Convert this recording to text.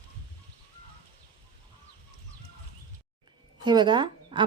हे बघा.